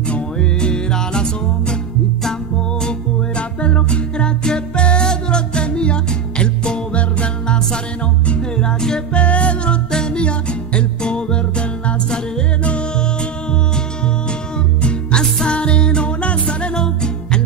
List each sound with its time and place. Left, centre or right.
0.1 s music: left
3.3 s music: left
9.2 s music: left
9.8 s music: centre
14.8 s music: left